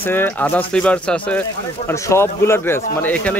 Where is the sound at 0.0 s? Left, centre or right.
Centre.